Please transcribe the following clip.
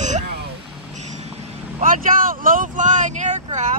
Watch out, low-flying aircraft.